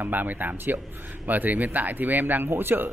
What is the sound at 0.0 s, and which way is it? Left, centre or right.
Speech, right.